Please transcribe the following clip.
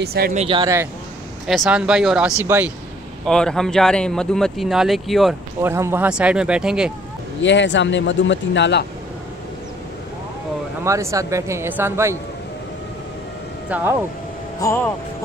इस साइड में जा रहा है एहसान भाई और आसिफ भाई, और हम जा रहे हैं मधुमती नाले की ओर, और हम वहाँ साइड में बैठेंगे। ये है सामने मधुमती नाला और हमारे साथ बैठे हैं एहसान भाई। आओ। हाँ।